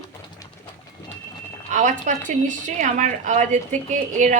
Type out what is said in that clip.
আওয়াজ পাচ্ছেন নিশ্চয়ই আমার আওয়াজের থেকে এর।